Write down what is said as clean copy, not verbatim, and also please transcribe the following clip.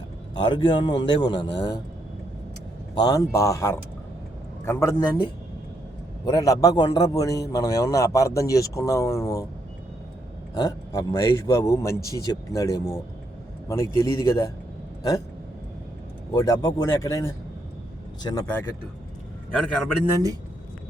ఆరోగ్యం ఏమన్నా ఉందేమో నాన్న. పాన్ బాహర్ కనపడుతుందండి. ఒరే డబ్బా కొండరా పోనీ, మనం ఏమన్నా అపార్థం చేసుకున్నామేమో. మహేష్ బాబు మంచి చెప్తున్నాడేమో, మనకి తెలియదు కదా. ఓ డబ్బా కొని ఎక్కడైనా చిన్న ప్యాకెట్ ఏమైనా కనపడిందండి?